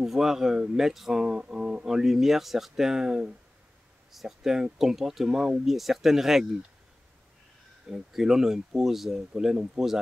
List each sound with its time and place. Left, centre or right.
0.0 s speech: centre
1.2 s speech: centre
1.9 s speech: centre
4.1 s speech: centre
7.9 s speech: centre